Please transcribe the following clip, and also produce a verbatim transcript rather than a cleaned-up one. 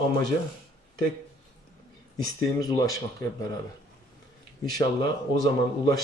Amaca tek isteğimiz ulaşmak hep beraber. İnşallah o zaman ulaş.